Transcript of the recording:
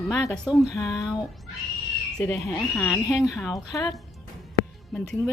มาก็ส่งหาว สิได้ให้อาหารแห้งหาวคัก มันถึง